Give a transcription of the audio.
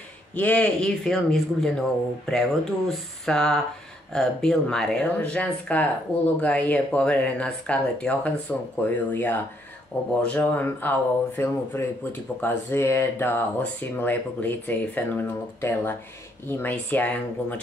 Je i film Izgubljeno u prevodu sa Bill Murrayom. Ženska uloga je poverena Scarlett Johansson, koju ja obožavam, a u ovom filmu prvi put i pokazuje da osim lepog lica i fenomenalnog tela ima i sjajan glumački.